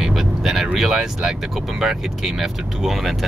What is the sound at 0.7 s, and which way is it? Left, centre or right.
Speech, centre.